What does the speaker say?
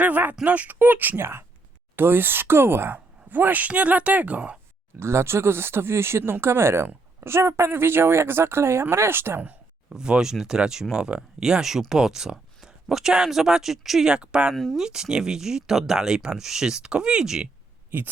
Prywatność ucznia. To jest szkoła. Właśnie dlatego. Dlaczego zostawiłeś jedną kamerę? Żeby pan widział, jak zaklejam resztę. Woźny traci mowę. Jasiu, po co? Bo chciałem zobaczyć, czy jak pan nic nie widzi, to dalej pan wszystko widzi. I